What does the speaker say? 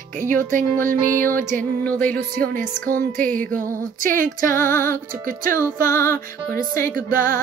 Que yo tengo el mío lleno de ilusiones contigo. Tick tock, took it too far, wanna say goodbye.